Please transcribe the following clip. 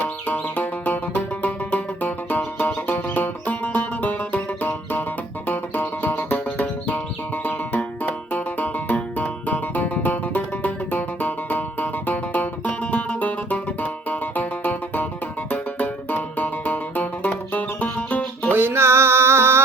ওই না।